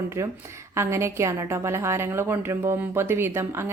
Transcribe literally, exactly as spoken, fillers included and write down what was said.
കൊണ്ടുവരും. അങ്ങനെയൊക്കെയാണ് കേട്ടോ. പലഹാരങ്ങൾ കൊണ്ടുവരുമ്പോൾ ഒമ്പത് വീതം അങ്ങനെ.